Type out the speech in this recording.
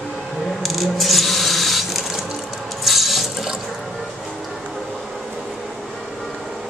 (no speech)